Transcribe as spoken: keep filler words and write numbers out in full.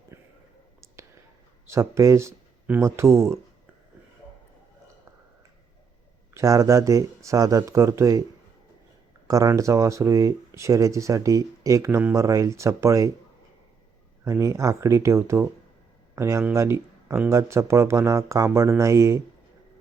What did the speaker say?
सफेद मथुर, चार दाते, सहा दात करतोय. करंटचा वासरू आहे. शर्यतीसाठी एक नंबर राहील. चपळ आहे आणि आकडी ठेवतो आणि अंगाने अंगात चपळपणा, काबड नाही आहे.